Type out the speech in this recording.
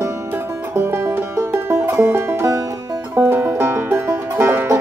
(no speech)